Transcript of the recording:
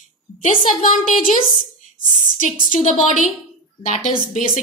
Disadvantages: sticks to the body, that is